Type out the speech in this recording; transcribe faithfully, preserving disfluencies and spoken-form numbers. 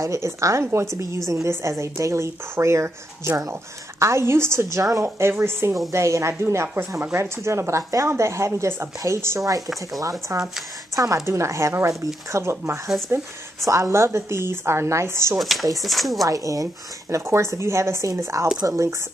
Is I'm going to be using this as a daily prayer journal. I used to journal every single day, and I do now. Of course, I have my gratitude journal, but I found that having just a page to write could take a lot of time. Time I do not have. I'd rather be cuddled up with my husband. So I love that these are nice short spaces to write in. And of course, if you haven't seen this, I'll put links.